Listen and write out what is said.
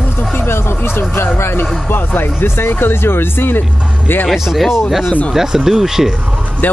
Who's the females on Easter riding the bus? Like the same color as yours. You seen it? They had like some folds on That's a dude shit. That.